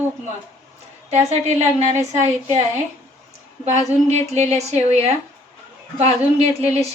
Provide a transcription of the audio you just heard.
उपमा. त्यासाठी लागणारे साहित्य आहे भाजून घेतलेल्या शेवया, भाजून घेतलेले.